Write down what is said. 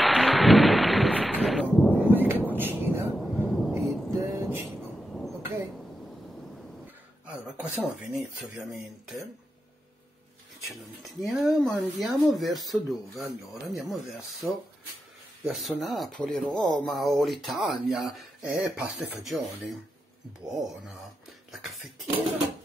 Musica, no, musica, cucina ed cibo, ok? Allora, qua siamo a Venezia, ovviamente. Ci allontaniamo, andiamo verso dove? Allora, andiamo verso Napoli, Roma o l'Italia. E pasta e fagioli. Buona. La caffettiera.